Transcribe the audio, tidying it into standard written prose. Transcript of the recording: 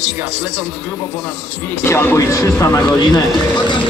Ścigacz, lecąc grubo ponad 200 albo i 300 na godzinę.